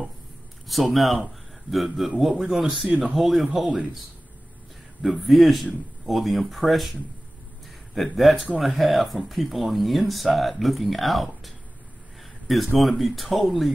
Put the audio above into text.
So now, what we're going to see in the Holy of Holies, the vision or the impression that that's going to have from people on the inside looking out is going to be totally